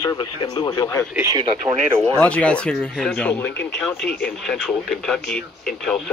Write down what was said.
Service in Louisville has issued a tornado warning. I'll let you guys hear it again. Central Lincoln County in central Kentucky until